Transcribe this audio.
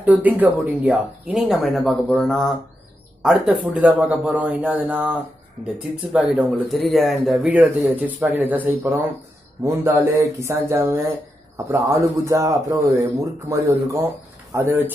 To think about India. இனி நம்ம என்ன பார்க்க போறோம்னா அடுத்த ஃபுட்டு தான் பார்க்க போறோம். என்னதுன்னா இந்த சிப்ஸ் பாக்கெட். உங்களுக்கு தெரியல, இந்த வீடியோல தெரியல சிப்ஸ் பாக்கெட் தான் செய்ய போறோம். மூந்தாலு, கிசான் ஜாமு, அப்புறம் ஆலு புஜா, அப்புறம் ஒரு முறுக்கு மாதிரி ஒரு இருக்கும். அதை வச்சு.